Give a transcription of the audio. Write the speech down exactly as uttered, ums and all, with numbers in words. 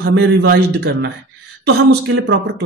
हमें रिवाइज्ड करना है, तो हम उसके लिए प्रॉपर।